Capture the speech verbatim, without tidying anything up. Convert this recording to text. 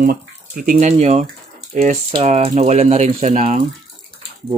Titingnan nyo is uh, nawalan na rin siya ng